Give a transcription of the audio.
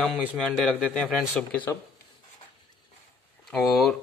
हम इसमें अंडे रख देते हैं फ्रेंड्स सबके सब। और।